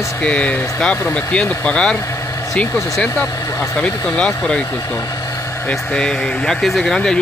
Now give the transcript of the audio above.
Que está prometiendo pagar 5.60 hasta 20 toneladas por agricultor. Ya que es de grande ayuda.